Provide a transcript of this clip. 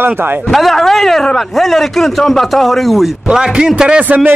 Tahay. Madaxweyney rabaan. Hillary Clinton baa taa horey u weyday. Laakiin Theresa May.